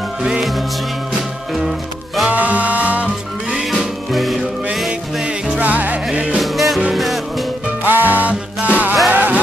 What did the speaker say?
Baby G, come to me, make things right in the middle of the night.